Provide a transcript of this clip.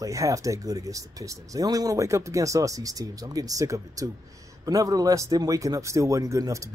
Play half that good against the Pistons. They only want to wake up against us, these teams. I'm getting sick of it, too. But nevertheless, them waking up still wasn't good enough to